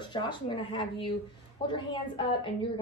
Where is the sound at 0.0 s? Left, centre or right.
Centre.